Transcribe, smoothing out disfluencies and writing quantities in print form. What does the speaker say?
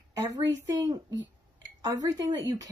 Everything that you